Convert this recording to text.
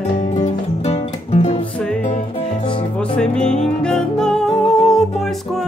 Não sei se você me enganou, pois quando